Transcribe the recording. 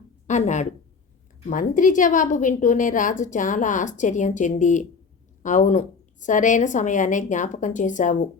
అన్నాడు. మంత్రి జవాబు వింటూనే రాజు చాలా ఆశ్చర్యం చెంది, అవును, సరైన సమయాన్నే జ్ఞాపకం చేశావు.